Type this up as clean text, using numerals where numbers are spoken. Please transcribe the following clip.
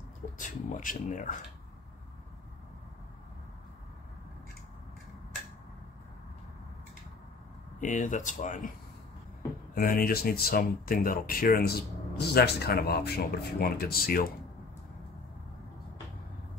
A little too much in there. Yeah, that's fine. And then you just need something that'll cure, and this is actually kind of optional, but if you want a good seal.